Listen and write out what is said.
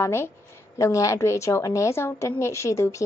မယ်။လုပ်ငန်းအတွေ့အကြုံအနည်းဆုံးတစ်နှစ်ရှိသူဖြစ်။